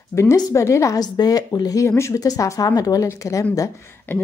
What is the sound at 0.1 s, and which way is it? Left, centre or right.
Speech, left.